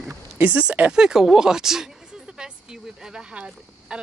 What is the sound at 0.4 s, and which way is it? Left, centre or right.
Speech, centre.